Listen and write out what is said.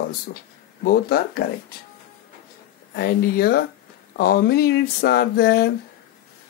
Also. Both are correct. And here how many units are there?